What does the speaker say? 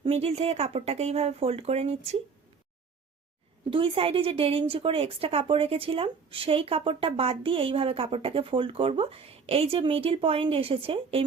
Middle থেকে কাপড়টাকে এইভাবে ফোল্ড করে নিচ্ছি। দুই সাইডে যে 1.5 ইঞ্চি করে এক্সট্রা কাপড় রেখেছিলাম সেই কাপড়টা বাদ দিয়ে এইভাবে কাপড়টাকে ফোল্ড করব। এই যে মিডিল পয়েন্ট এসেছে, এই